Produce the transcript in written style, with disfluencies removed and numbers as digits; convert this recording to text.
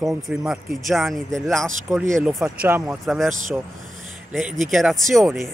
Contro i marchigiani dell'Ascoli e lo facciamo attraverso le dichiarazioni.